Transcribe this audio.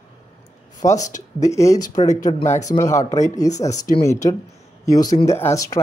First, the age predicted maximal heart rate is estimated using the Astrand